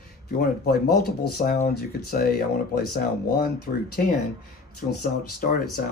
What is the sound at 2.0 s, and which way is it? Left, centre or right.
Speech, left.